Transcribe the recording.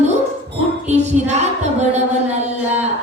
ಹುಟ್ಟಿಸಿದಾತ ಬಡವನಲ್ಲ.